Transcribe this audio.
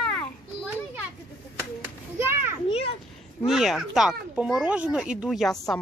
Можна я піду куплю? Я. Ні, так, по морожену іду я сама.